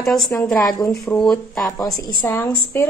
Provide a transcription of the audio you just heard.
Petals ng dragon fruit, tapos isang